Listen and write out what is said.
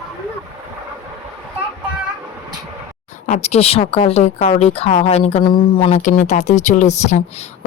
আজকে সকালে কারোরই খাওয়া হয়নি, কারণ আমি মনাকে নিয়ে তাড়াতাড়ি চলে এসেছিলাম।